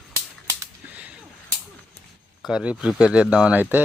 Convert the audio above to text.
Curry prepare చేద్దామని అయితే.